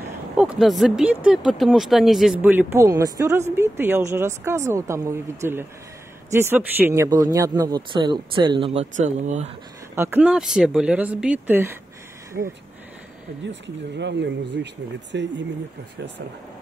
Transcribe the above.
Окна забиты, потому что они здесь были полностью разбиты. Я уже рассказывала, там вы видели. Здесь вообще не было ни одного цельного, целого окна. Все были разбиты. Вот Одесский державный музычный лицей имени профессора.